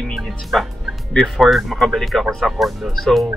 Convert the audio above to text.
Minutes pa before makabalik ako sa condo. So,